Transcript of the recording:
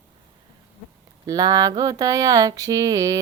लागो तया.